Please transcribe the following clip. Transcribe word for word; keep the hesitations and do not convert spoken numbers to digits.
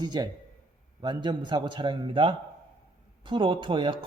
디젤 완전 무사고 차량입니다. Full auto.